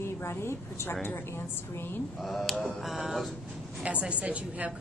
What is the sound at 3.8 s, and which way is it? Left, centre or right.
Speech, right.